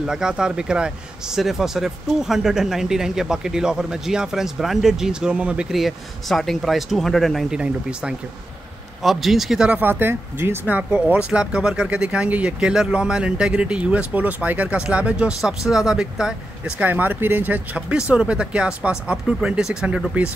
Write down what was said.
लगातार बिक रहा है सिर्फ और सिर्फ 299 के bucket deal offer में। जी हाँ friends, branded jeans Gromo में बिक रही है, starting price 299 rupees. Thank you. अब जीन्स की तरफ आते हैं। जीन्स में आपको और स्लैब कवर करके दिखाएंगे। ये killer Lawman integrity US Polo Spykar का स्लैब है जो सबसे ज़्यादा बिकता है। इसका MRP range है 2600 रुपये तक के आसपास, up to 2600 rupees.